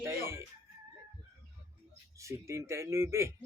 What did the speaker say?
Kay 79.